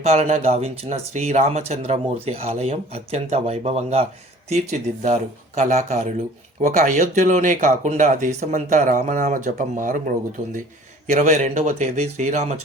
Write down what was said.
పరిపాలన గావించిన శ్రీరామచంద్రమూర్తి ఆలయం అత్యంత వైభవంగా తీర్చిదిద్దారు కళాకారులు. ఒక అయోధ్యలోనే కాకుండా దేశమంతా రామనామ జపం మారుమ్రోగుతుంది. 22వ తేదీ శ్రీరామ.